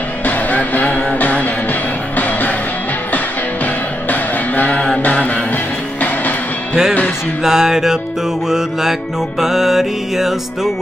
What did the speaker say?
Na, na, na, na, na, na, na, na. Paris, you light up the world like nobody else. The